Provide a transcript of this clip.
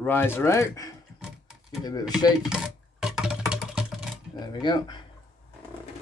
Riser out, give it a bit of a shake. There we go.